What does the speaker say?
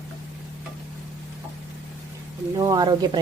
ఎన్నో ఆరోగ్య.